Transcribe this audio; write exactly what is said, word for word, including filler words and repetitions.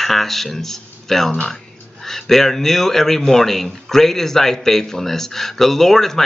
Compassions fail not. They are new every morning. Great is thy faithfulness. The Lord is my